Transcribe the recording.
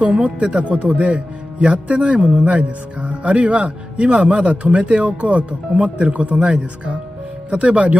と思ってたことでやってないものないですか？あるいは今はまだ止めておこうと思ってることないですか？例えば旅